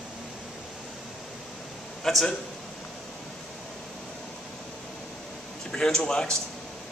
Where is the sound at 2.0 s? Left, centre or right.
Centre.